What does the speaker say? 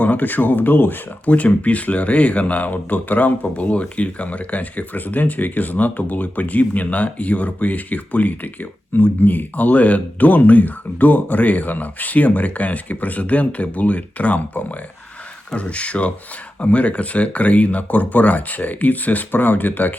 Багато чого вдалося. Потім, після Рейгана, от до Трампа, було кілька американських президентів, які занадто були подібні на європейських політиків, нудні. Але до них, до Рейгана, всі американські президенти були Трампами. Кажуть, що Америка — це країна-корпорація, і це справді так.